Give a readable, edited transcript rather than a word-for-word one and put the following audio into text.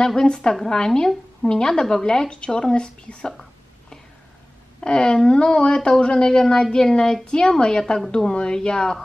В Инстаграме меня добавляют в черный список. Ну, это уже, наверное, отдельная тема, я так думаю. Я